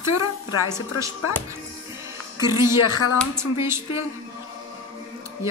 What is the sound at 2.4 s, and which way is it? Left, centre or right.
Speech, centre.